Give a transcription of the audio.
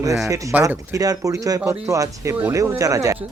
বাড়িটা কোথায়? সাতক্ষীরার পরিচয়পত্র আছে বলেও জানা যায়।